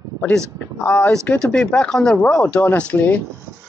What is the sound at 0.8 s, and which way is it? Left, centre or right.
Speech, centre.